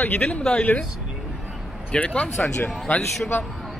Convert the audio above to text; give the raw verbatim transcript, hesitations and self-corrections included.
Gidelim mi daha ileri? Gerek var mı sence? Bence şuradan.